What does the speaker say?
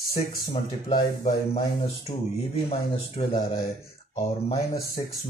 6 multiplied by -2, ये भी -12 आ रहा है, और -6।